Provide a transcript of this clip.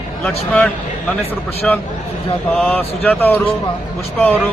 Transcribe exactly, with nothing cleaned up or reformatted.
ಲಕ್ಷ್ಮಣ್, ನನ್ನ ಹೆಸರು ಪ್ರಶಾಂತ್, ಆ, ಸುಜಾತ ಅವರು, ಪುಷ್ಪ ಅವರು.